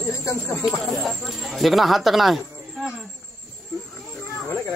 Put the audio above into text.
देखना हाथ तक ना है।